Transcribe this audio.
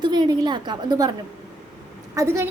വേണമെങ്കിലും ആക്കാം എന്ന് പറഞ്ഞു. അത് കഴിഞ്ഞ്.